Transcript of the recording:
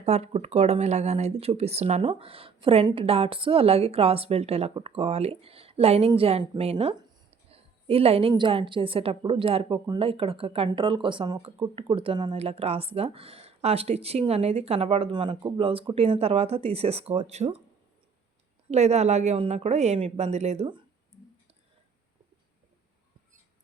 Part కుట్టుకోవడం ఎలాగనేది చూపిస్తున్నాను. Front dots అలాగే cross belt ఎలా కుట్టుకోవాలి, lining joint main. ఈ లైనింగ్ జాయింట్ చేసేటప్పుడు జారిపోకుండా ఇక్కడ ఒక కంట్రోల్ కోసం ఒక కుట్టు కుడుతున్నాను ఇలా క్రాస్గా. ఆ స్టిచ్చింగ్ అనేది కనబడదు మనకు. బ్లౌజ్ కుట్టిన తర్వాత తీసేసుకోవచ్చు, లేదా అలాగే ఉన్నా కూడా ఏమి ఇబ్బంది లేదు.